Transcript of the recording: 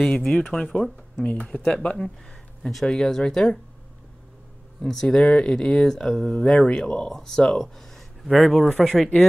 The View24, let me hit that button and show you guys right there. You can see there it is a variable. So variable refresh rate.